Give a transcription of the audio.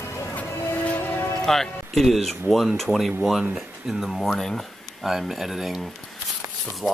Hi. It is 1:21 in the morning. I'm editing the vlog.